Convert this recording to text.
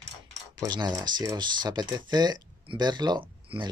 Pues nada, si os apetece verlo, me